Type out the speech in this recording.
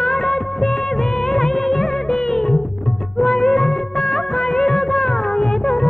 వాడొచ్చే వేళయ్యింది, ఒళ్ళంతా కళ్ళుగా ఎదురు.